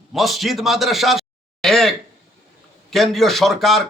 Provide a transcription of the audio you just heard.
মসজিদ মাদ্রাসার এক কেন্দ্রীয় সরকার।